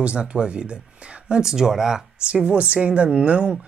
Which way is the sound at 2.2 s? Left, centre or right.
Right.